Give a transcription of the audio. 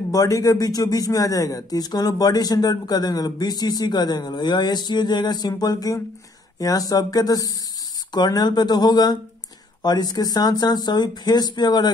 Body के बीचों बीच में आ जाएगा, तो इसको हम लोग बॉडी सेंटर कर देंगे, BCC कर देंगे, यह SC हो जाएगा सिंपल की। यहाँ सबके तो कॉर्नर पे तो होगा, और इसके साथ साथ सभी फेस पे अगर।